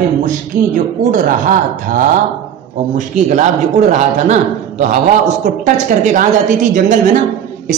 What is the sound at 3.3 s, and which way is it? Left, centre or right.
Speech, right.